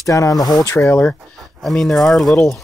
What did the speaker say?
Done on the whole trailer. I mean, there are little